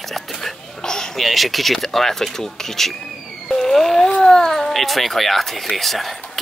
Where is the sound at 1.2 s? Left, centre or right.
Centre.